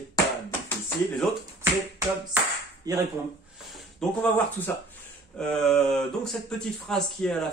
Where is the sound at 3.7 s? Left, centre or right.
Centre.